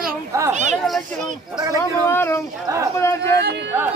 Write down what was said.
கடகலட்சணம் சோமவாரம் 9ஆம் தேதி.